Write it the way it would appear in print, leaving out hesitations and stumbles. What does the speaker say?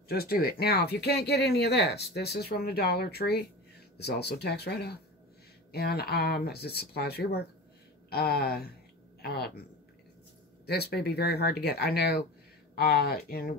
Just do it. Now, if you can't get any of this, this is from the Dollar Tree. It's also tax write-off. And it's supplies for your work. This may be very hard to get. I know in